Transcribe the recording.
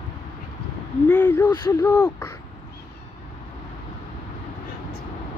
Nee, losse lok.